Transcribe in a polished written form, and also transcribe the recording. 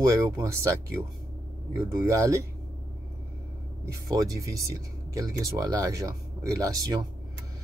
Wè yo pran sak yo, yo di w yo ale, li fò difisil, kèlkeswa lajan, relasyon.